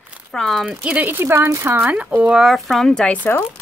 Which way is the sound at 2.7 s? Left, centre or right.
Centre.